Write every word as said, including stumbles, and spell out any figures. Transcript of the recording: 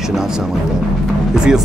Should not sound like that. If you have